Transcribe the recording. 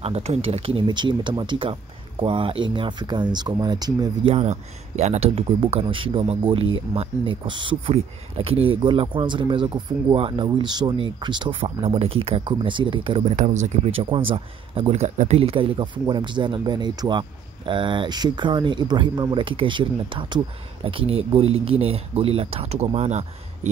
Under 20, lakini mechi hii imetamatika kwa Young Africans, kwa maana timu ya vijana ya Under 20 kuibuka na ushindi wa magoli 4-0. Lakini goli la kwanza limeweza kufungwa na Wilson Christopher mnamo dakika 16 dakika 45 za kipindi cha kwanza, na goli la pili likaja likafungwa na mchezaji ambaye anaitwa Sheikani Ibrahim mnamo dakika 23, lakini goli lingine, goli la tatu kwa maana.